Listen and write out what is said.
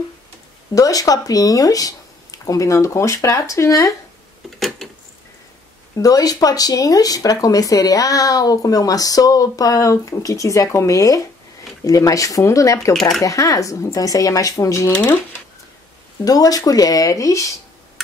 Dois copinhos, combinando com os pratos, né? Dois potinhos para comer cereal ou comer uma sopa, o que quiser comer. Ele é mais fundo, né? Porque o prato é raso, então esse aí é mais fundinho. Duas colheres.